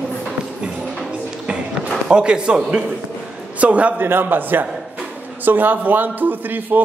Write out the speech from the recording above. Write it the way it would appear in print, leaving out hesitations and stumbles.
8, 8. Okay, so we have the numbers here. So we have 1, 2, 3, 4,